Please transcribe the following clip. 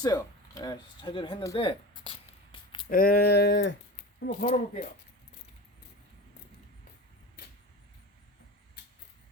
했어요. 예, 차지를 했는데, 한번 걸어볼게요.